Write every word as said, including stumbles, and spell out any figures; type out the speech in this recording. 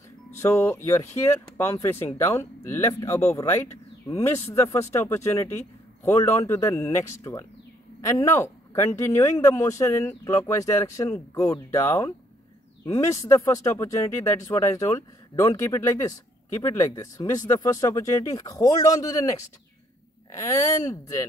So you're here, palm facing down, left above right, miss the first opportunity, hold on to the next one. And now continuing the motion in clockwise direction, go down, miss the first opportunity. That is what I told. Don't keep it like this, keep it like this. Miss the first opportunity, hold on to the next, and then.